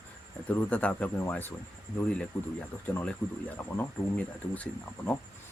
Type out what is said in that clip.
သူတို့သက်သာပျောက်ကင်းသွားဆိုရင်အမျိုးတွေလည်းကုသိုလ်ရတော့ကျွန်တော်လည်းကုသိုလ်ရတာပေါ့နော်။တူးမြစ်တာတူးစင်တာပေါ့နော်။